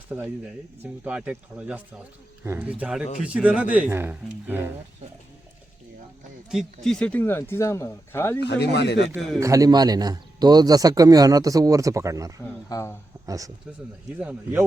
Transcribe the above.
जास्त आहे, त्याच्यामुळे तो अटॅक थोडा जास्त असतो. ते झाड खिचित ना ते. ती ती सेटिंग ती जाणार खाली. खाली माल आहे ना. खाली माल आहे ना, तो जसा कमी होणार तसं वरचं पकडणार. असं. तसं नाही, ही जाणार.